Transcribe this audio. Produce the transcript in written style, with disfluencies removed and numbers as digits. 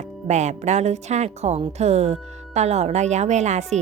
แบบระลึกชาติของเธอ ตลอดระยะเวลา